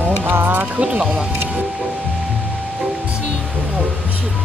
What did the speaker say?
아, 그것도 나오나? 시.